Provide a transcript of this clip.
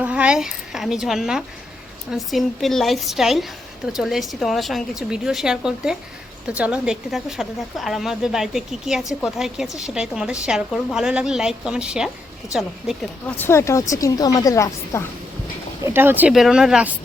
High, আমি ঝর্ণা, simple lifestyle. তো চলে এসেছি তোমাদের সঙ্গে কিছু ভিডিও শেয়ার করতে। তো চলো দেখতে থাকো, সাথে থাকো। আর আমাদের বাড়িতে কি কি আছে, কোথায় কি আছে সেটাই তোমাদের শেয়ার করবো। ভালো লাগলে like, comment, share. তো চলো দেখতে থাকো। আচ্ছা, এটা হচ্ছে কিন্তু আমাদের রাস্তা, এটা হচ্ছে বেরোনোর রাস্তা।